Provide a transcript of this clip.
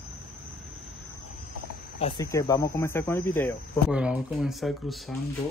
Así que vamos a comenzar con el video. Bueno, vamos a comenzar cruzando.